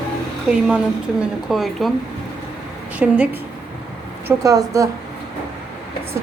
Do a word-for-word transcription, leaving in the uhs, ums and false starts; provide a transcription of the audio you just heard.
Kıymanın tümünü koydum. Şimdi çok az da.